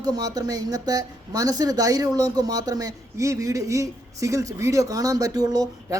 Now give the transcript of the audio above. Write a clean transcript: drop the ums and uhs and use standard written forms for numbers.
മാത്രമേ, ഇങ്ങനത്തെ മനസ്സിന് ധൈര്യമുള്ളവർക്ക് മാത്രമേ ഈ ചികിത്സ വീഡിയോ കാണാൻ പറ്റുള്ളൂ.